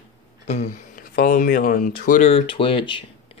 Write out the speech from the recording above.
Follow me on Twitter, Twitch,